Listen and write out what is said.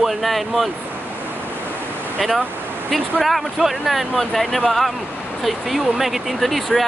Whole 9 months. You know, things could happen throughout the 9 months, it never happened. So if you make it into this reality,